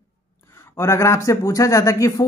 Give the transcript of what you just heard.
और अगर आपसे पूछा जाता कि